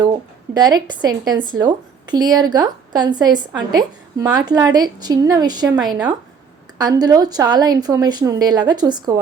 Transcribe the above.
Direct సెంటెన్స్లో క్లియర్గా, concise, అంటే మాట్లాడే చిన్న విషయమైనా అందులో చాలా ఇన్ఫర్మేషన్ ఉండేలాగా చూసుకోవాలి.